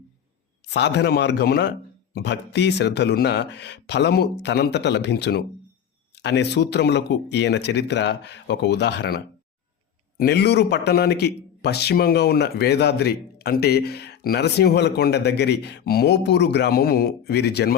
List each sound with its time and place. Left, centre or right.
0.7 s a man's voice: left